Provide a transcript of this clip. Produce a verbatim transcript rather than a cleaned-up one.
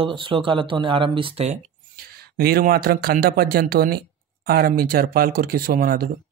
శ్లోకాలతో ఆరంభిస్తే వీరు మాత్రం కంద పద్యంతో ఆరంభించారు పాల్కురికి సోమనాథుడు.